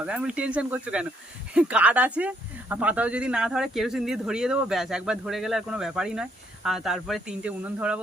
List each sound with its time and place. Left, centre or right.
0.0 s speech: centre